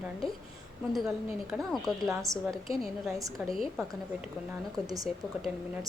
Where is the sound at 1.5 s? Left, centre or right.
Centre.